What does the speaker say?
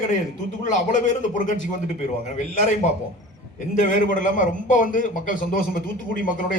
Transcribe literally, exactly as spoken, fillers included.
கிடையாது. தூத்துக்குடியில் அவ்வளவு பேரும் இந்த பொருட்காட்சிக்கு வந்துட்டு போயிருவாங்க. நம்ம எல்லாரையும் பார்ப்போம், எந்த வேறுபாடு இல்லாம ரொம்ப வந்து மக்கள் சந்தோஷமா தூத்துக்குடி மக்களுடைய.